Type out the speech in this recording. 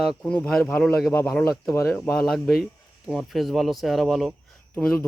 কোনো ভাইয়ের ভালো লাগে বা ভালো লাগতে পারে বা লাগবেই, তোমার ফেস ভালো, চেহারা ভালো, তুমি যদি।